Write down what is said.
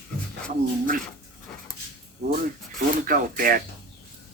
มัน 098